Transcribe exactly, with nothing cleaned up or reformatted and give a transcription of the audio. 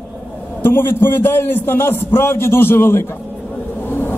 Тому відповідальність на нас справді дуже велика.